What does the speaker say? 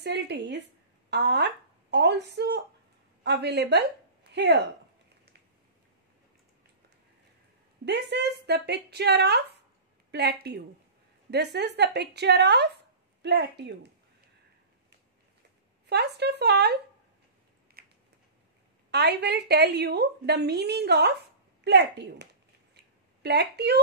Facilities are also available here. This is the picture of plateau. This is the picture of plateau. First of all, I will tell you the meaning of plateau. Plateau